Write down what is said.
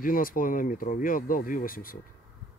12,5 метров я отдал 2800.